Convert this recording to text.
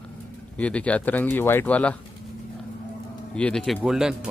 ये देखिए अतरंगी वाइट वाला, ये देखिए गोल्डन।